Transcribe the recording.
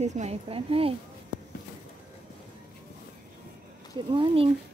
This is my friend. Hi. Good morning.